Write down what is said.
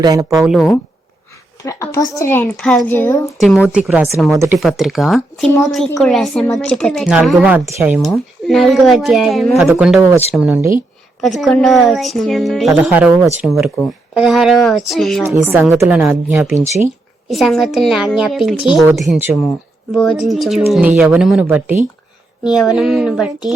అయిన పౌలు అపోస్తలుడైన పౌలు తిమోతికు రాసిన మొదటి పత్రిక తిమోతికు రాసిన మొదటి పత్రిక 4వ అధ్యాయము 4వ అధ్యాయము 11వ వచనం నుండి 11వ వచనం నుండి 16వ వచనం వరకు. 16వ వచనం వరకు. ఈ సంగతులను ఆజ్ఞాపించి ఈ సంగతులను ఆజ్ఞాపించి బోధించుము. బోధించుము. నీ యవ్వనమును బట్టి నీ యవ్వనమును బట్టి.